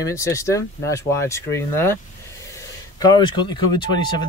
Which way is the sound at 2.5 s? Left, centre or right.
Centre.